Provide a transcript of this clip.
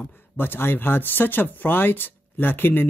But I've had such a fright، لكنني.